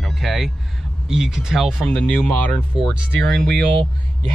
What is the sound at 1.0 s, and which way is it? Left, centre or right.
Speech, centre.